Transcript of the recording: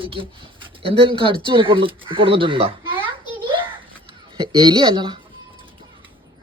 എന്തേലും കടിച്ചു കൊണ്ടിട്ടുണ്ടോ? എലി അല്ലടാ.